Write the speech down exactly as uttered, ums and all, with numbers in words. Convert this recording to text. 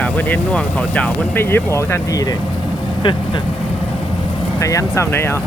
เพิ่นเห็นน่วงเขาเจ้าเพิ่นไปหยิบออกทันทีเลย ขยันซ้ำไหนเอา